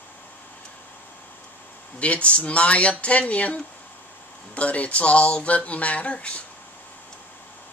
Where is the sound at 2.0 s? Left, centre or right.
Left.